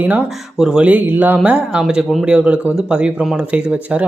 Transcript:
ஒரு வழியே இல்லாமல் அமைச்சர் பொன்முடி அவர்களுக்கு வந்து பதவி பிரமாணம் செய்து வச்சார்.